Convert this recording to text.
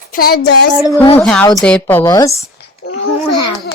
For those who have their powers who have.